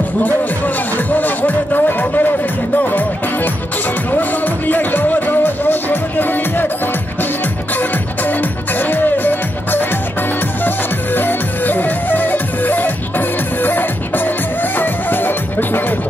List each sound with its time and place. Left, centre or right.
0.9 s music: left
4.1 s music: left
8.2 s music: left
11.1 s music: left